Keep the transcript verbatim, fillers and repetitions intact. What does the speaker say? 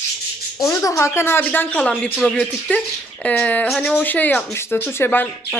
Onu da Hakan abiden kalan bir probiyotikti. Ee, hani o şey yapmıştı. Tuğçe ben